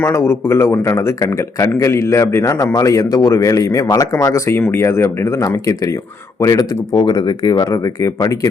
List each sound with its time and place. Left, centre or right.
0.0 s speech: left
4.4 s speech: left
6.9 s speech: left